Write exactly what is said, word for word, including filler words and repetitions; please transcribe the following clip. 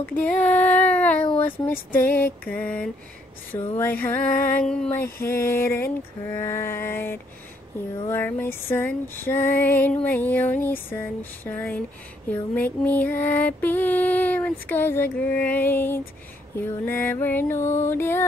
Dear, I was mistaken, so I hung my head and cried. You are my sunshine, my only sunshine. You make me happy when skies are gray. You never know, dear.